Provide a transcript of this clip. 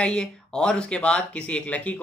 और उसके बाद किसी एक लकी को।